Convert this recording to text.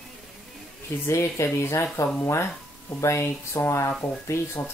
Puis dire que les gens comme moi, ou bien qui sont encore pires, qui sont